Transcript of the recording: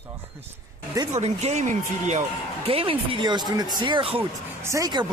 Dit wordt een gaming video. Gaming video's doen het zeer goed. Zeker.